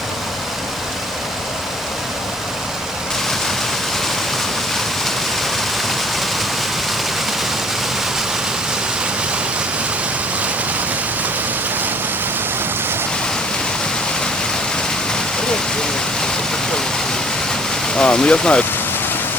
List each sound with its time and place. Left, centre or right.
17.9 s speech: centre